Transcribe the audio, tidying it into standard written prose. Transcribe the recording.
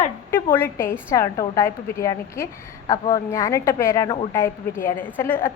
അടിപൊളി ടേസ്റ്റാണ് കേട്ടോ ഉഡായിപ്പ് ബിരിയാണിക്ക്. അപ്പോൾ ഞാനിട്ട പേരാണ് ഉഡായിപ്പ് ബിരിയാണി. വെച്ചാൽ.